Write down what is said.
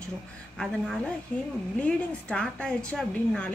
அதனால் bleeding start ஆயிடுச்சு அப்படின்னாலே.